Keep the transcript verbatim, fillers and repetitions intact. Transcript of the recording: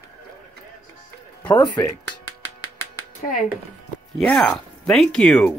Perfect. Okay. Yeah, thank you.